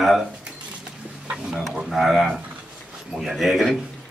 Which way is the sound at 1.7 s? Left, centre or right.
Centre.